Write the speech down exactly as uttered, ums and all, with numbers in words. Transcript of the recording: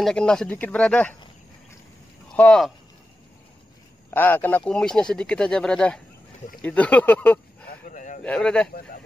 Hanya kena sedikit, berada. Ha. Ah, kena kumisnya sedikit aja, berada. Itu. Ya, berada.